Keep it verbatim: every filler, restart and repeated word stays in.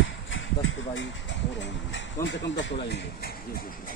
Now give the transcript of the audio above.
दस तुड़ाई और होंगी। कम से कम दस तोड़ाई होंगे। जी जी जी।